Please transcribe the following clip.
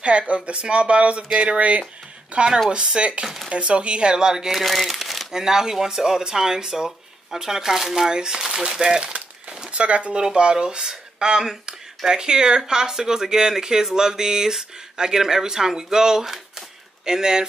Pack of the small bottles of Gatorade. Connor was sick, and so he had a lot of Gatorade, and now he wants it all the time, so I'm trying to compromise with that. So I got the little bottles. Back here, popsicles, again, the kids love these. I get them every time we go. And then